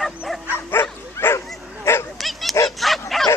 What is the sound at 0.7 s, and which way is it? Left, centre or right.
Bow-wow, left.